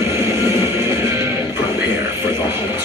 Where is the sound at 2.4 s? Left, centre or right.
Right.